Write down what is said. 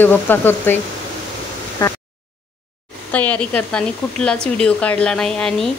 बाप्पा करतोय. तयारी करताना कुठलाच व्हिडिओ काढला नाही आणि.